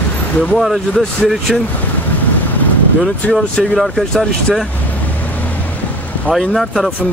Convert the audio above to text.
Ve bu aracı da sizler için görüntülüyoruz sevgili arkadaşlar. İşte hainler tarafından.